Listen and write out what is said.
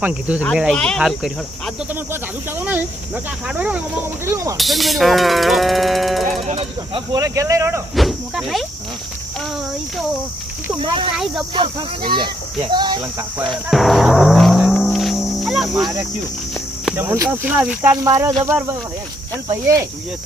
પણ કીધું છે, મેળ આવી ગયું, સારું કર્યું, હેડો. આજ તો તમે કોઈ જાદુ ચાલો નહીં, નકર આ ખાડો રહ્યો ને, ઓમાં ઓમાં કરી, ઓમાં કરી મેલ્યો. હવે બોલે ઘેર લઈ રોડો. મોટા ભાઈ, ઈ તો માર કાંઈ ગબ્બર. લે, લે, પેલા કાકો આયા. મારે કયું? મને તો પેલા વિકાસ માર્યો જબર એન ભાઈએ. તું એ.